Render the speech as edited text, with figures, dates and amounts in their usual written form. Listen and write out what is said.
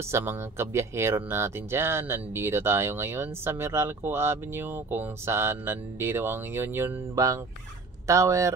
Sa mga kabiyahero natin dyan, nandito tayo ngayon sa Meralco Avenue kung saan nandito ang Union Bank Tower.